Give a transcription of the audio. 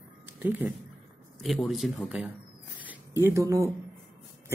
ठीक है, ये ओरिजिन हो गया। ये दोनों।